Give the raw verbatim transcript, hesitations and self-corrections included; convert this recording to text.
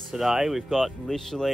Today we've got literally